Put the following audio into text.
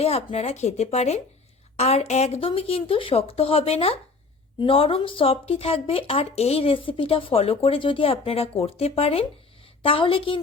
আপনারা খেতে পারেন। আর একদমই কিন্তু শক্ত হবে না, নরম সফটই থাকবে। আর এই রেসিপিটা ফলো করে যদি আপনারা করতে পারেন তাহলে কিন্তু।